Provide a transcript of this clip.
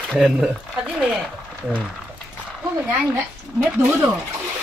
Khaji ne. Ko nya ni me do do.